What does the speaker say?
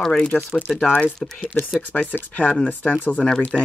Already just with the dies, the 6x6 pad and the stencils and everything.